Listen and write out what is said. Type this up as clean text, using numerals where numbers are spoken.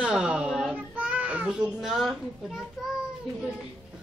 Ay, busog na.